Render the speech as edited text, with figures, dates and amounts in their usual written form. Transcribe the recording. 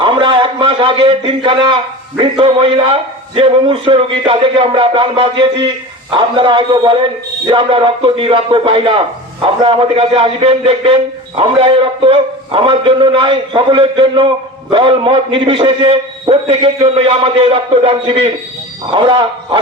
আমরা এক মাস আগে তিনখানা বৃদ্ধ মহিলা যে মুমূর্ষু রোগী, তাদেরকে আমরা প্রাণ বাঁচিয়েছি। আপনারা হয়তো বলেন যে আমরা রক্ত দিই, রক্ত পাই না। আপনারা আমাদের কাছে আসবেন, দেখবেন আমরা এই রক্ত আমার জন্য নয়, সকলের জন্য, দল মত নির্বিশেষে প্রত্যেকের জন্যই আমাদের রক্তদান শিবির। আমরা।